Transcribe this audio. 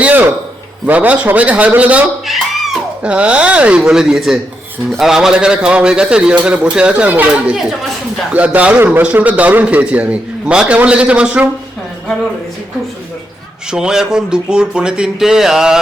Rio বাবা, সবাইকে high বলে দাও। হ্যাঁ, এই বলে দিয়েছে। আর আমার এখানে খাওয়া হয়ে গেছে, রিও ওখানে বসে আছে আর মোবাইল দেখছে। দারুণ মাশরুমটা দারুণ খেয়েছি আমি। মা, কেমন লেগেছে মাশরুম? হ্যাঁ, ভালো লেগেছে, খুব সুন্দর। সময় এখন দুপুর 2:45।